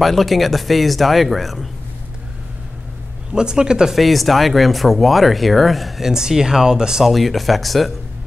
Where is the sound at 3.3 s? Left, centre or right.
Centre.